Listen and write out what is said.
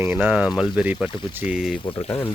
பார்த்தீங்கன்னா மல்பெரி பட்டுப்பூச்சி போட்டிருக்காங்க.